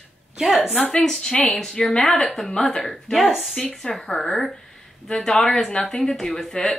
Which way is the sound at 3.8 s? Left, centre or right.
Centre.